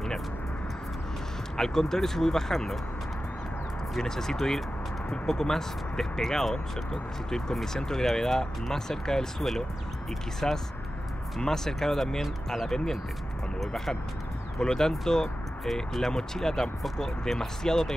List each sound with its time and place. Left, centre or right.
1.6 s speech: centre
4.0 s speech: centre
10.4 s speech: centre